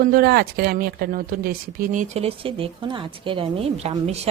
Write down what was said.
বন্ধুরা, আজকের আমি একটা নতুন রেসিপি নিয়ে চলে এসেছি। দেখুন, আজকের আমি ব্রাহ্মী শাক।